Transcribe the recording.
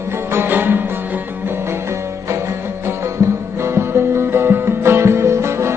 (no speech)